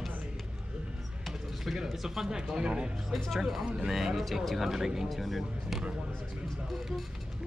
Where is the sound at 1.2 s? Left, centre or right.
Centre.